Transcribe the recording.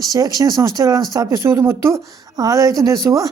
ಶೈಕ್ಷಣಿಕ ಸಂಸ್ಥೆಗಳನ್ನು ಸ್ಥಾಪಿಸುವುದು ಮತ್ತು ಆಡಳಿತ ನಡೆಸುವ.